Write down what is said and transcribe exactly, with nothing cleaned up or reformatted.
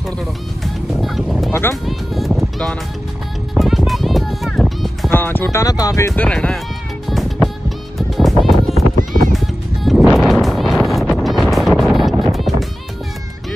थोड़ा थोड़ा अगम दाना। हाँ छोटा ना, तां फिर इधर रहना है।